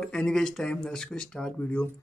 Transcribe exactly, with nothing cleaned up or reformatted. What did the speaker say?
Any waste time, let's go start video.